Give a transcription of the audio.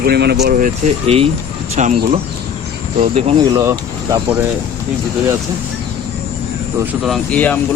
পরিমাণে বড় হয়েছে এই হচ্ছে আমগুলো। তো দেখুন এগুলো তারপরে ভিতরে আছে। তো সুতরাং এই আমগুলো।